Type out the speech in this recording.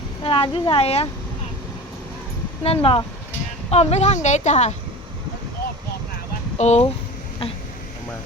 ตลาดอยู่ไสอะ นั่นบ่ อ้อมไปทางใดจ้า โอ้ อะ มา